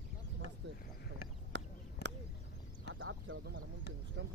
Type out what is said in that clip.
मस्त आहे. आता आत खेळा, तुम्हाला म्हणतो स्टंप.